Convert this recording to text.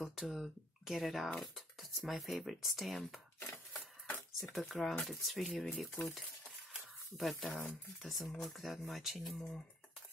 To get it out. That's my favorite stamp. The background, it's really, really good, but doesn't work that much anymore.